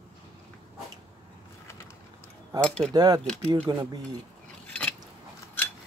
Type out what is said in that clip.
After that, the beer gonna be.